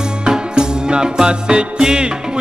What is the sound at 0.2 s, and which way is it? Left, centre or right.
Music, right.